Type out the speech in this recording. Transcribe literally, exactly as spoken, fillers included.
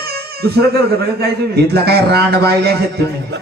दुसरं कर करा काय तुम्ही? इथला काय रान बायले असेल तुम्ही.